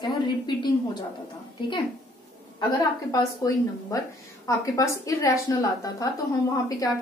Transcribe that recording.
क्या है, रिपीटिंग हो जाता था, ठीक है। अगर आपके पास कोई नंबर आपके पास इरेशनल आता था तो हम वहां पे क्या